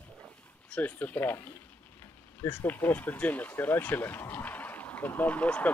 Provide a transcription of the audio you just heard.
В 6 утра. И чтоб просто день отхерачили, вот нам может.